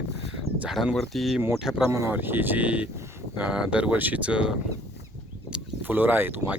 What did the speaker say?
झाडांवरती मोठ्या प्रमाणावर ही जी दरवर्षीचं फुलोरा आहे तो.